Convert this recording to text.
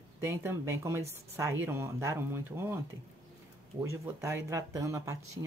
Tem também, como eles saíram, andaram muito ontem, hoje eu vou estar hidratando a patinha.